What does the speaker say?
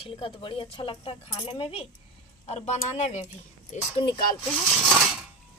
छिलका तो बड़ी अच्छा लगता है खाने में भी और बनाने में भी। तो इसको निकालते हैं।